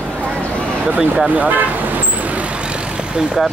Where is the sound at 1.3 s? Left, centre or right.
Right.